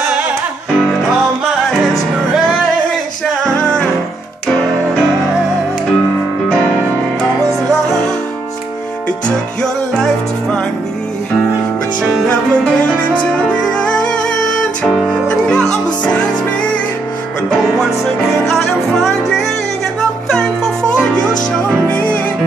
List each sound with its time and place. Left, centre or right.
7.4 s music: centre
9.6 s music: centre
12.0 s music: centre
12.3 s music: centre
18.5 s music: centre; by 22.2 s left